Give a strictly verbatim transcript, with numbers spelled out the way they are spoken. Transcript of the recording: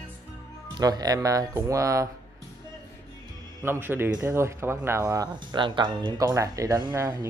Rồi em cũng nói một số điều như thế thôi. Các bác nào đang cần những con này để đánh những